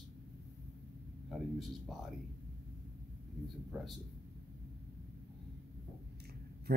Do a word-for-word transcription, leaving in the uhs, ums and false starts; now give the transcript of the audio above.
How to use his body. He's impressive.